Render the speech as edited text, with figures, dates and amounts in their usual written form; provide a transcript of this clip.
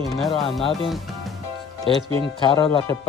Dinero a nadie. Es bien caro la reparación.